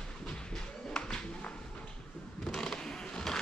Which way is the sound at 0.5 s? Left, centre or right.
Centre.